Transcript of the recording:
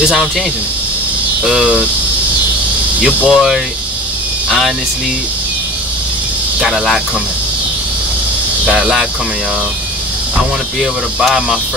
This is how I'm changing it. Your boy honestly got a lot coming. Got a lot coming, y'all. I want to be able to buy my